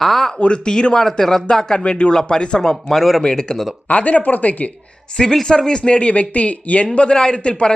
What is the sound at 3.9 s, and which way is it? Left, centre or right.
Speech, left.